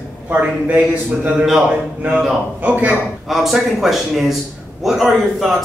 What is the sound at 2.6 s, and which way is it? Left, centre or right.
Speech, right.